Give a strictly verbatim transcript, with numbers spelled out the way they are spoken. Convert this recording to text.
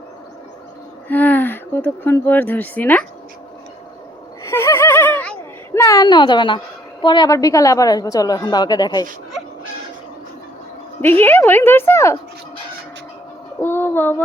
হ্যাঁ, কতক্ষণ পর ধরছি না? না, নেওয়া যাবে না, পরে আবার বিকালে আবার আসবো। চলো এখন বাবাকে দেখাই। দেখি হরিণ ধরছো? ও বাবা।